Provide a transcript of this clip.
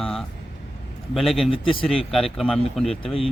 ಬೆಳಗ್ಗೆ ನೃತ್ಯಸಿರಿ ಕಾರ್ಯಕ್ರಮ ಹಮ್ಮಿಕೊಂಡಿರ್ತೇವೆ. ಈ.